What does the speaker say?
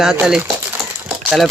তাহলে। তাহলে।